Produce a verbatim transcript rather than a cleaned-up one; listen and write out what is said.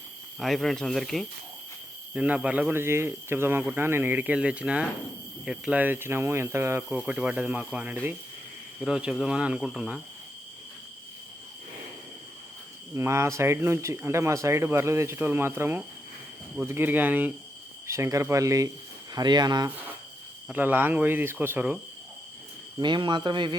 Hi friends అందరికీ. నిన్న బర్రెల గురించి చెప్దాం అనుకుంటున్నా. నేను ఏడికెళ్ళి తెచ్చినా, ఎట్లా తెచ్చినాము, ఎంత ఒకటి పడ్డది మాకు అనేది ఈరోజు చెప్దామని అనుకుంటున్నా. మా సైడ్ నుంచి అంటే మా సైడ్ బర్రెలు తెచ్చేటోళ్ళు మాత్రము ఉదగిరి కానీ, శంకరపల్లి, హర్యానా అట్లా లాంగ్ పోయి తీసుకొస్తారు. మేము మాత్రం ఇవి.